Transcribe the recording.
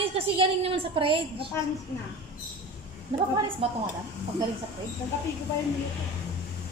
Kasi galing naman sa parade. Napanis na. Napapanis ba ito, madam? Pag galing sa parade? Kagabi ko pa yung dito.